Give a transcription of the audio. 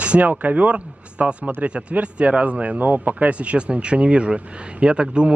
Снял ковер, стал смотреть отверстия разные, но пока, если честно, ничего не вижу. Я так думаю,